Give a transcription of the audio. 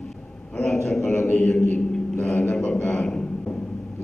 พระราชกรณียกิจนานับประการ